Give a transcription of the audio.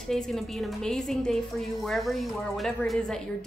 Today's gonna be an amazing day for you wherever you are, whatever it is that you're